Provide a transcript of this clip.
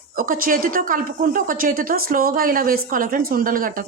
ఒక చేతితో కలుపుకుంటూ ఒక చేతితో స్లోగా ఇలా వేసుకోవాలి ఫ్రెండ్స్, ఉండలు గట్ట.